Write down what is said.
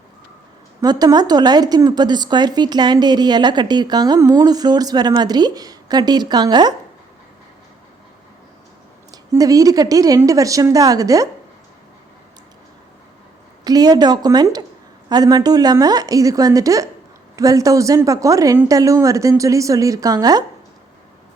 மொத்தமாக 930 square feet land ஏரியாலாம் கட்டியிருக்காங்க. மூணு ஃப்ளோர்ஸ் வர மாதிரி கட்டியிருக்காங்க. இந்த வீடு கட்டி 2 வருஷம்தான் ஆகுது. Clear document. அது மட்டும் இல்லாமல் இதுக்கு வந்துட்டு 12,000 பக்கம் ரெண்டலும் வருதுன்னு சொல்லியிருக்காங்க.